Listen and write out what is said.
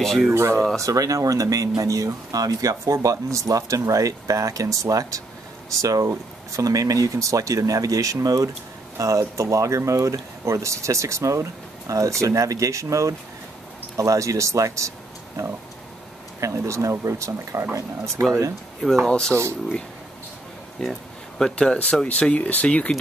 You, So right now we're in the main menu. You've got four buttons, left and right, back, and select. So from the main menu you can select either navigation mode, the logger mode, or the statistics mode. So navigation mode allows you to select, oh, apparently there's no routes on the card right now. Is the card in? It will also, yeah. But so you could.